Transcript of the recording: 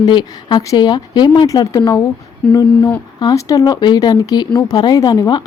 అక్షయ, ఏం మాట్లాడుతున్నావు? నిన్ను హాస్టల్లో వేయడానికి నువ్వు పరాయిదానివా?